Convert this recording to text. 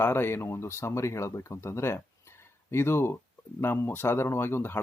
ಸಾರ ಏನು, ಒಂದು ಸಮ್ಮರಿ ಹೇಳಬೇಕು ಅಂತಂದರೆ, ಇದು ನಮ್ಮ ಸಾಧಾರಣವಾಗಿ ಒಂದು.